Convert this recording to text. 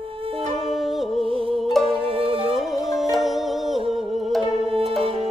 およ。